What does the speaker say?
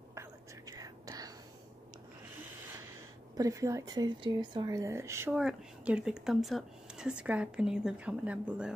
My lips are chapped. But if you liked today's video, sorry that it's short. Give it a big thumbs up. Subscribe if you're new, leave a comment down below.